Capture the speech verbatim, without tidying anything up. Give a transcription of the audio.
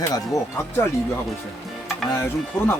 해가지고 각자 리뷰하고 있어요. 아, 요즘 코로나.